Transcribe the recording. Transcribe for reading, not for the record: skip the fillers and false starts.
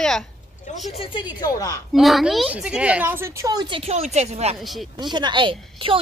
呀。我说在这里跳的。何？这个地方是跳一节跳一节，是不是？你看那哎，跳。